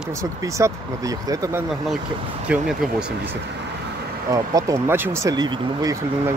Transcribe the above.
40-50 надо ехать, а это, наверное, нагнал километров 80. Потом начался ливень, мы выехали на